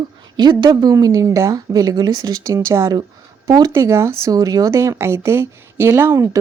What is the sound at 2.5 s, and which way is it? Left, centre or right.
Speech, right.